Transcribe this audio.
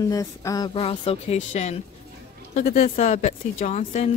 In this Ross location. Look at this Betsey Johnson.